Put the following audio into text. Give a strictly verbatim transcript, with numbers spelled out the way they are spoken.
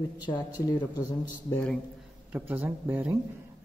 Which actually represents bearing, represent bearing.